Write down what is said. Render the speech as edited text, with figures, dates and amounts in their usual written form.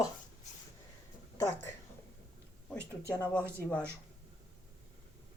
Так. Ось тут я на вазі важу.